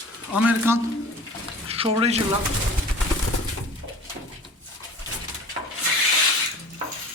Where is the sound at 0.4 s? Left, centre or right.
Centre.